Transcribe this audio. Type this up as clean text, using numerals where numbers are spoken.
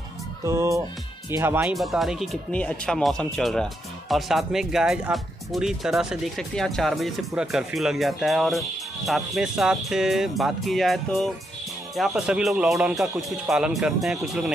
तो ये हवाएं बता रही कि कितनी अच्छा मौसम चल रहा है। और साथ में गाइस आप पूरी तरह से देख सकते हैं यहाँ 4 बजे से पूरा कर्फ्यू लग जाता है। और साथ में साथ बात की जाए तो यहाँ पर सभी लोग लॉकडाउन का कुछ कुछ पालन करते हैं, कुछ लोग नहीं।